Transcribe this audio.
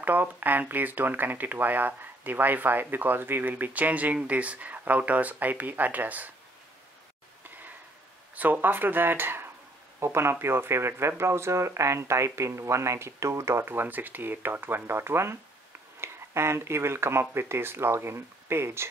Laptop, and please don't connect it via the Wi-Fi because we will be changing this router's IP address. So after that, open up your favorite web browser and type in 192.168.1.1 and you will come up with this login page.